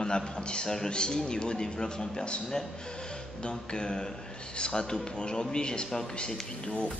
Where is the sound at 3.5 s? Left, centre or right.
Left.